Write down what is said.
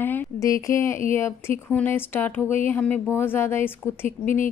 है। देखें ये अब थिक होना स्टार्ट हो गई है। हमें बहुत ज़्यादा इसको थिक भी नहीं।